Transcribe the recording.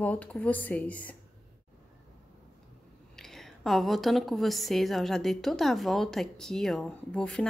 Volto com vocês. Ó, voltando com vocês, ó, já dei toda a volta aqui, ó. Vou finalizar.